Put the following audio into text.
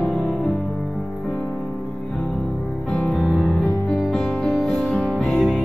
Maybe.